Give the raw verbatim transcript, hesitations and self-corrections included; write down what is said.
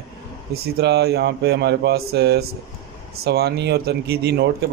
इसी तरह यहाँ पे हमारे पास सवानी और तनकीदी नोट के।